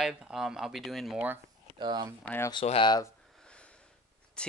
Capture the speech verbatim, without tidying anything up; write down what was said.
Um, I'll be doing more. Um, I also have.